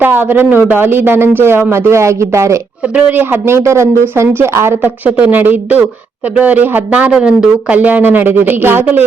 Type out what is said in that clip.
ಅವರನ್ನು ಡಾಲಿ ಧನಂಜಯ ಮದುವೆಯಾಗಿದ್ದಾರೆ. ಫೆಬ್ರವರಿ 15ರಂದು ಸಂಜೆ ಆರತಕ್ಷತೆ ನಡೆದಿದ್ದು, ಫೆಬ್ರವರಿ 16ರಂದು ಕಲ್ಯಾಣ ನಡೆದಿದೆ. ಈಗಾಗಲೇ.